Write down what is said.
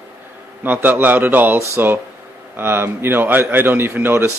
Not that loud at all, so you know, I don't even notice.